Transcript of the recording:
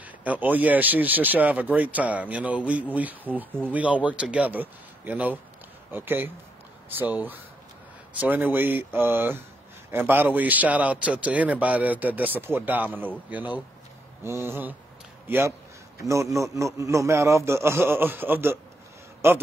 And, oh yeah, she'll have a great time. You know, we gonna work together, you know. Okay. So anyway, and by the way, shout out to anybody that support Domino, you know. Mm-hmm. Yep. No matter of the.